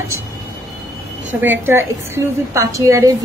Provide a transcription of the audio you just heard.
সবাই একটা exclusive party ওয়্যারের।